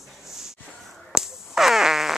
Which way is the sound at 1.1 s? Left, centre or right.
Centre.